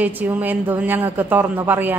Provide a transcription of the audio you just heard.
ചേച്ചിയും എന്തും ഞങ്ങൾക്ക് തുറന്നു പറയാൻ.